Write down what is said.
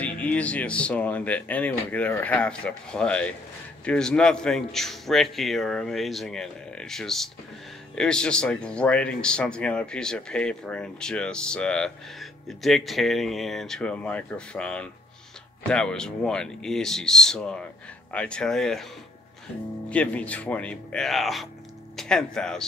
The easiest song that anyone could ever have to play. There's nothing tricky or amazing in it. It was just like writing something on a piece of paper and just dictating it into a microphone. That was one easy song. I tell you, give me 20, 10,000.